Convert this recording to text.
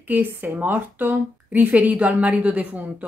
Perché sei morto? Riferito al marito defunto.